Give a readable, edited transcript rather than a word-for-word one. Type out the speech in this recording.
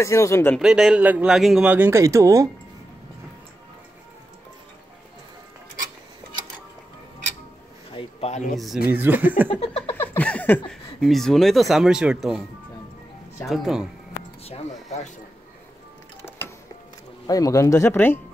Sinusundan, pre, dahil laging gumagano ka ito, oh. Ay, palot. Mizuno. Mizuno ito, summer short to. Ito. Summer Carson. Ay, maganda siya, pre.